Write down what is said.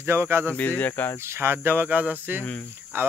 দেওয়া কাজ আছে, বীজ দেওয়া কাজ, সার দেওয়া কাজ আছে। আবার।